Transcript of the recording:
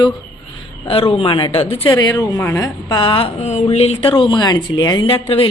റൂമാണ് കേട്ടോ. ഇത് ചെറിയ റൂമാണ്. അപ്പോൾ ആ ഉള്ളിലത്തെ റൂം കാണിച്ചില്ലേ, അതിന്റെ അത്ര.